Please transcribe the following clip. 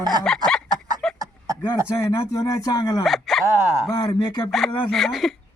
घरचा आहे ना तो नाही चांगला. हा. बाहेर मेकअप केलेला असला ना.